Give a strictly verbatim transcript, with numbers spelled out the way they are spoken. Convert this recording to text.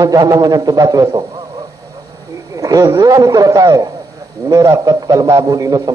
जहन्नम वञण तो बच वैसो। ये ज़हन को रखा है, मेरा कत्ल मामूली न।